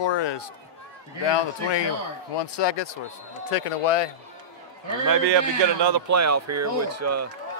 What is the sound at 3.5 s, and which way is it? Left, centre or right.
Speech, left.